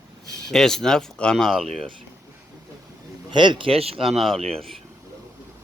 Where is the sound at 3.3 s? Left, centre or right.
Right.